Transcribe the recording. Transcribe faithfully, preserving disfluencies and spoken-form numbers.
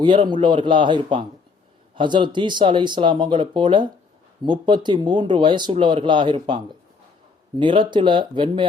உயரம் உள்ளவர்களாக இருப்பாங்க. ஹசரத் ஈசா அலைஹிஸ்ஸலாம் அவங்களை போல முப்பத்தி மூன்று வயசுள்ளவர்களாக இருப்பாங்க. நிறத்தில் வெண்மையாக.